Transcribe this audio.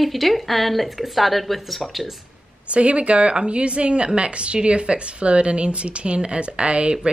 If you do, and let's get started with the swatches. So here we go. I'm using MAC Studio Fix Fluid in NC10 as a